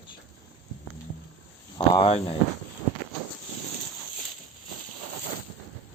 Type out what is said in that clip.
Fajna jesteś.